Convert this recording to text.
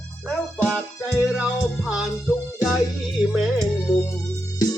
แล้วฝากใจเราผ่านทุ่งใยแมงมุม